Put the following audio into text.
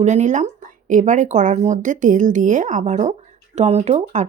তুলে নিলাম। এবারে কড়ার মধ্যে তেল দিয়ে আবারও টমেটো আর